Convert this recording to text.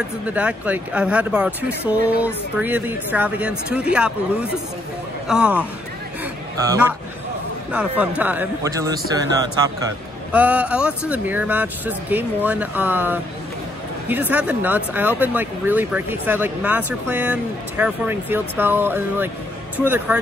In the deck, like I've had to borrow 2 souls, 3 of the Extravagance, 2 of the Appaloosas. Oh, not a fun time. What'd you lose to in Top Cut? I lost to the mirror match, just game 1. He just had the nuts. I opened like really bricky because I had like Master Plan, Terraforming Field Spell, and then like 2 other cards.